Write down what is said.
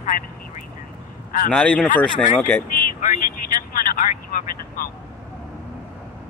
Privacy reasons. Not even a first name, okay. Or did you just want to argue over the phone?